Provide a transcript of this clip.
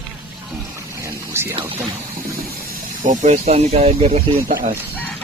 Ayan po si Autan. Popwesta ni Ka Edgar kasi yung taas.